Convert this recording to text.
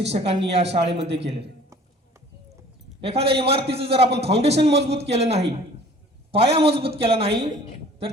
शिक्षकांनी या शाळेमध्ये केले. एखाद्या इमारतीचं जर आपण फाउंडेशन मजबूत केलं नाही, पाया मजबूत केला नाही, तर.